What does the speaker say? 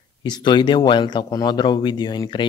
Estoy de vuelta con otro video increíble.